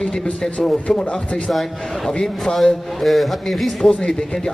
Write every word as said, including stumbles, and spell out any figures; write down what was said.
Die müssten jetzt so fünfundachtzig sein. Auf jeden Fall äh, hatten die einen riesengroßen Hit, den kennt ihr.